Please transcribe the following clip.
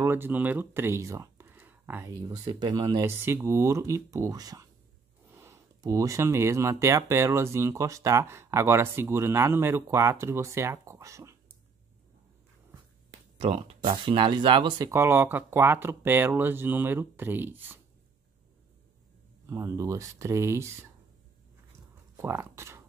De número 3, ó. Aí você permanece seguro e puxa. Puxa mesmo até a pérolazinha encostar. Agora segura na número 4 e você acocha. Pronto. Para finalizar, você coloca 4 pérolas de número 3. 1, 2, 3, 4.